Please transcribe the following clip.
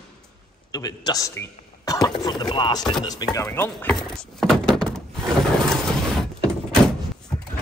A little bit dusty from the blasting that's been going on.